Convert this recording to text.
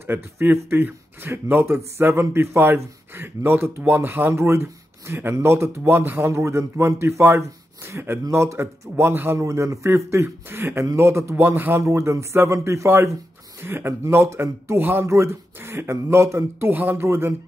At 50, not at 75, not at 100, and not at 125, and not at 150, and not at 175, and not at 200, and not at 200.